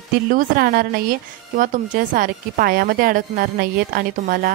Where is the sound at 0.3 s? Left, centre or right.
Right.